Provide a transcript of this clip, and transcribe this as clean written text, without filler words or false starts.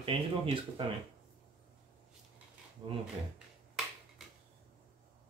Depende do risco também. Vamos ver.